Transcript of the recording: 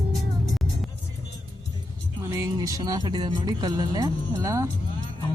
ಮನೆ ಹೆಂಗೆ ಎಷ್ಟು ಚೆನ್ನಾಗಿ ಕಟ್ಟಿದ್ದಾರೆ ನೋಡಿ ಕಲ್ಲಲ್ಲೇ ಎಲ್ಲ.